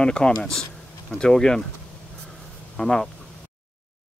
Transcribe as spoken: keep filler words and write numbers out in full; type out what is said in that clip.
In the comments. Until again, I'm out.